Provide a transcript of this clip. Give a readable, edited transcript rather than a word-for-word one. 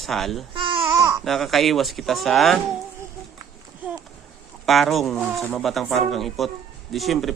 Sal, nakakaiwas kita sa parong, sa mabatang parong kang ipot. Di siyempre.